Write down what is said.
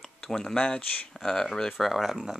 to win the match. I really forgot what happened in that